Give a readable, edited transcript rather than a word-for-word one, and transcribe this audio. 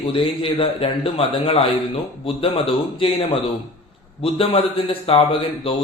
ഉദയം ചെയ്ത രണ്ട് മതങ്ങളായിരുന്നു ബുദ്ധമതവും ജൈനമതവും. ബുദ്ധമതത്തിന്റെ സ്ഥാപകൻ.